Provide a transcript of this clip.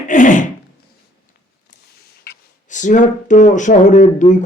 শ্রীহট্ট শহরের দুই